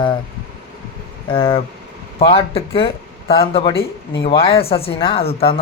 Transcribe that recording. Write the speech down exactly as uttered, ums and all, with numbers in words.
பாட்டுக்கு தகுந்தபடி நீங்கள் வாயை அசைச்சிங்கன்னா அதுக்கு தகுந்த.